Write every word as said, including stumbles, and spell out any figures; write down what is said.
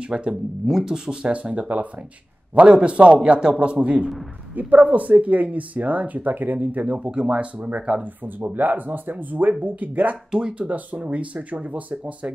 Vai ter muito sucesso ainda pela frente. Valeu, pessoal, e até o próximo vídeo. E para você que é iniciante e está querendo entender um pouquinho mais sobre o mercado de fundos imobiliários, nós temos o e-book gratuito da Suno Research, onde você consegue